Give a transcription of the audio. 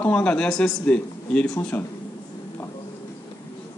Um HD SSD e ele funciona. Tá?